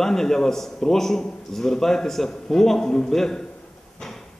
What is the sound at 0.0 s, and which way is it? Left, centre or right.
Speech, centre.